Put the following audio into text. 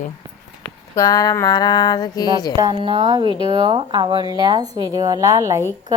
तुकाराम महाराज की जय. भक्तांनो, व्हिडिओ आवडल्यास व्हिडिओला लाईक.